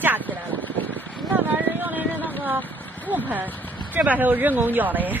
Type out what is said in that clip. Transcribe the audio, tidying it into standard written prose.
架起来了。那边是用的是那个木盆，这边还有人工浇的。